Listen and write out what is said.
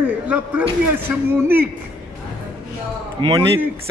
La première, c'est Monique. Monique.